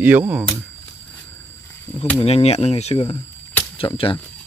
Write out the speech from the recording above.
Yếu rồi, không được nhanh nhẹn như ngày xưa, chậm chạp.